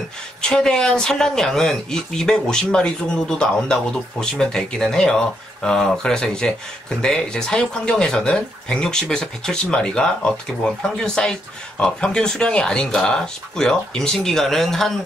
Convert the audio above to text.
최대한 산란량은 250마리 정도도 나온다고도 보시면 되기는 해요. 그래서 이제 근데 이제 사육 환경에서는 160에서 170마리가 어떻게 보면 평균 수량이 아닌가 싶고요. 임신 기간은 한